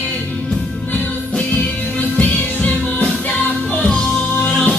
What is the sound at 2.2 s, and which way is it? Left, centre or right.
Music, left.